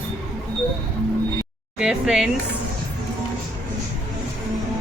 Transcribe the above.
Okay friends.